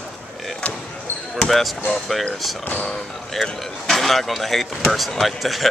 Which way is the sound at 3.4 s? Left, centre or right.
Centre.